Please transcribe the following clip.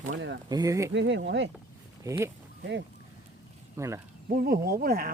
หัวเนี่ยนะ เฮ้ย เฮ้ย เฮ้ย หัวเฮ้ย เฮ้ย เฮ้ย แม่นเหรอ บุ้น บุ้น หัวบุ้นหา